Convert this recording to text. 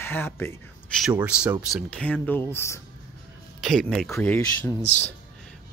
Happy. Shore Soaps and Candles, Cape May Creations.